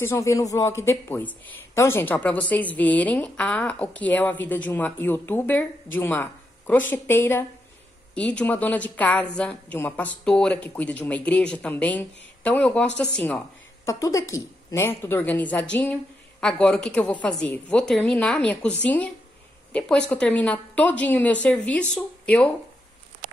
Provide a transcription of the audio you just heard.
Vocês vão ver no vlog depois. Então, gente, ó, pra vocês verem o que é a vida de uma youtuber, de uma crocheteira e de uma dona de casa, de uma pastora que cuida de uma igreja também. Então, eu gosto assim, ó, tá tudo aqui, né? Tudo organizadinho. Agora, o que que eu vou fazer? Vou terminar a minha cozinha. Depois que eu terminar todinho o meu serviço, eu